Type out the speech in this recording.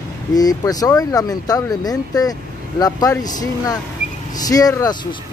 Y pues hoy lamentablemente la Parisina cierra sus